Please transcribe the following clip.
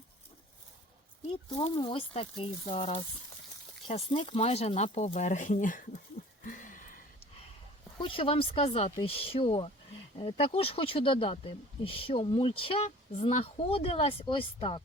І тому ось такий зараз. Часник майже на поверхні. Хочу вам сказати, що також хочу додати, що мульча знаходилась ось так.